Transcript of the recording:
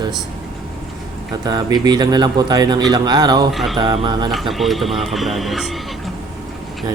At bibilang na lang po tayo ng ilang araw at manganak na po ito, mga kabrothers. Yan.